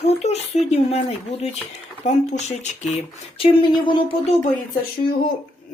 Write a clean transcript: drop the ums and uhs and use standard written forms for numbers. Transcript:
Отож, сьогодні в мене й будуть пампушечки. Чим мені воно подобається, що його.